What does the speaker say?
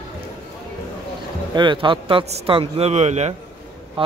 Evet, Hattat standı da böyle.